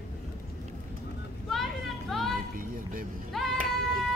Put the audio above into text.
Nipigia debe.